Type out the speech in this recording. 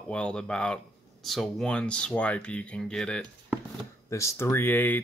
Weld about, so one swipe you can get it. This 3/8.